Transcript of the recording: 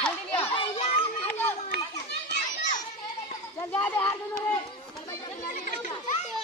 जल्दी लिया। चल जा दे हार दोनों रे।